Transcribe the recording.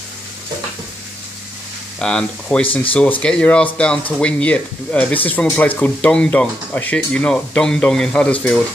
And hoisin sauce. Get your ass down to Wing Yip. This is from a place called Dong Dong. I shit you not, Dong Dong in Huddersfield.